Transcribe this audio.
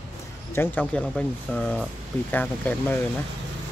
អញ្ចឹងចង់បញ្ជាក់ឡើងវិញពីការសង្កេតមើលណា។